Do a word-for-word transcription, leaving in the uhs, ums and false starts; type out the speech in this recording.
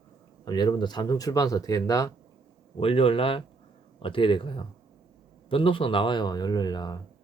그럼 여러분들 삼성출판사 어떻게 된다? 월요일날 어떻게 될까요? 변동성 나와요. 월요일날.